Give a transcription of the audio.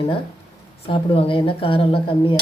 சாப்பிடுவாங்க. ஏன்னா காரம்லாம் கம்மியாக.